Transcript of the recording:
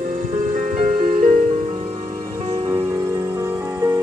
(no speech)